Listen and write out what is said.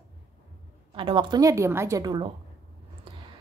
Ada waktunya diam aja dulu.